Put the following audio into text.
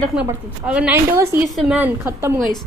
रखना पड़ता है। अगर 90 होगा सी से मैन खत्म गाइस।